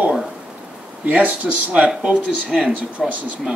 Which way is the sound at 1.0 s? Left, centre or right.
Right.